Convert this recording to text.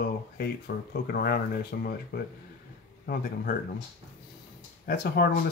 Little hate for poking around in there so much, but I don't think I'm hurting them. That's a hard one to